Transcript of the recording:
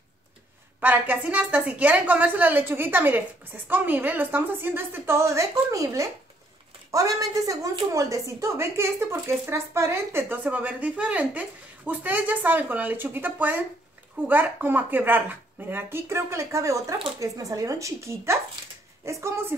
Para que así hasta si quieren comerse la lechuguita, miren, pues es comible, lo estamos haciendo este todo de comible. Obviamente según su moldecito, ven que este porque es transparente, entonces va a ver diferente. Ustedes ya saben, con la lechuguita pueden jugar como a quebrarla. Miren, aquí creo que le cabe otra porque me salieron chiquitas. Es como si